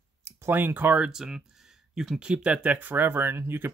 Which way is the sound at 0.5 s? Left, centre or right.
Right.